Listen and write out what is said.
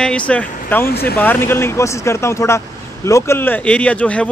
मैं इस टाउन से बाहर निकलने की कोशिश करता हूँ, थोड़ा लोकल एरिया जो है वो।